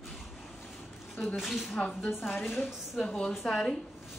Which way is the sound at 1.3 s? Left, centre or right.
Centre.